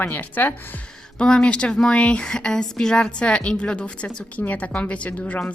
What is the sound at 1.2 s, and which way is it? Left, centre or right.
A woman's voice, centre.